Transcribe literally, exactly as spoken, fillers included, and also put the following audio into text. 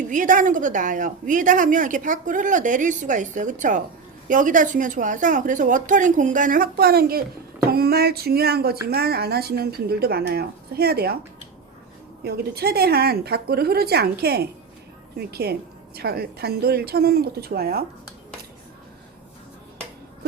위에다 하는 것보다 나아요. 위에다 하면 이렇게 밖으로 흘러내릴 수가 있어요. 그쵸? 여기다 주면 좋아서, 그래서 watering 공간을 확보하는 게 정말 중요한 거지만 안 하시는 분들도 많아요. 그래서 해야 돼요. 여기도 최대한 밖으로 흐르지 않게 좀 이렇게 잘 단도리를 쳐놓는 것도 좋아요.